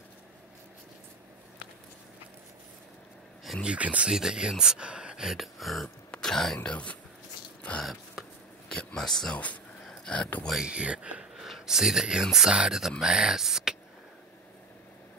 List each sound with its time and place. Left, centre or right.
3.6 s speech: centre
6.7 s speech: centre
7.8 s a sound: centre
8.7 s speech: centre
9.8 s a sound: centre
10.6 s speech: centre
11.4 s speech: centre